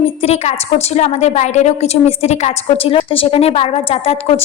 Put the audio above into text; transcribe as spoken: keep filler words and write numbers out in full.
মিস্ত্রি কাজ করছিল, আমাদের বাইরেরও কিছু মিস্ত্রি কাজ করছিল, তো সেখানে বারবার যাতায়াত করছিল।